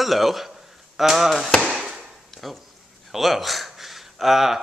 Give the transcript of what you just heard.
Hello. Oh, hello.